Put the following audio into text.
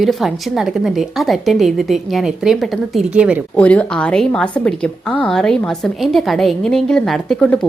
ഒരു ഫംഗ്ഷൻ നടക്കുന്നുണ്ട്, അത് അറ്റൻഡ് ചെയ്തിട്ട് ഞാൻ എത്രയും പെട്ടെന്ന് തിരികെ വരും. ഒരു 6-7 മാസം പിടിക്കും. ആ 6-7 മാസം എന്റെ കട എങ്ങനെയെങ്കിലും നടത്തിക്കൊണ്ട് പോകും.